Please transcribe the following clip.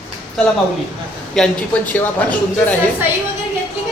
चला माऊली, यांची पण सेवा फार सुंदर आहे. सई वगैरे घेतली.